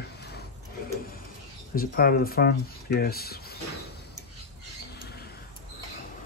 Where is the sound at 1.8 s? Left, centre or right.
Left.